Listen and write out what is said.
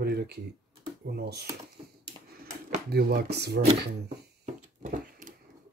Abrir aqui o nosso Deluxe Version.